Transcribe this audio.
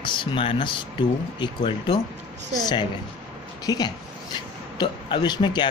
X minus 2 equal to 7। ठीक है, तो अब इसमें क्या